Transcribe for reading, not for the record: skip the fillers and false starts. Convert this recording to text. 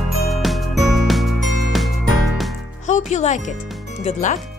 Hope you like it. Good luck.